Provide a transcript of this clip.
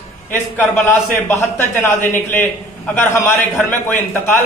इस करबला से 72 जनाजे निकले। अगर हमारे घर में कोई इंतकाल।